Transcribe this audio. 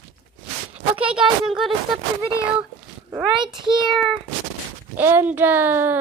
Okay, guys, I'm going to stop the video right here. And,